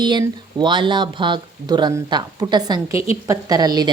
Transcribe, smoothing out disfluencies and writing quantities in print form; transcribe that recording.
ವಾಲಾಬಾಗ್ ದುರಂತ, ಪುಟ ಸಂಖ್ಯೆ 20ರಲ್ಲಿದೆ.